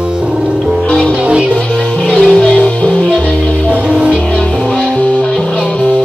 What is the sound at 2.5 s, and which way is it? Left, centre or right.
Music, left.